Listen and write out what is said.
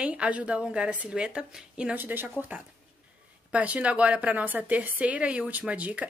Ajuda a alongar a silhueta e não te deixa cortada. Partindo agora para nossa terceira e última dica.